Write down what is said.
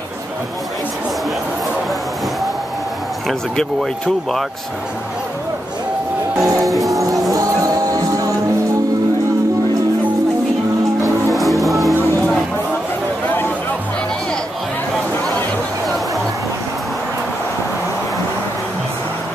There's the giveaway toolbox.